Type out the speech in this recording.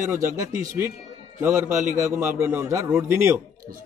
मेरो जग्गा 30 फिट नगरपालिकाको मापदण्ड अनुसार रोड दिने हो।